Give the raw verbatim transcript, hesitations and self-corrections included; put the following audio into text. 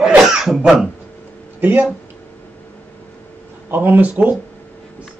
One. Clear? अब हम इसको।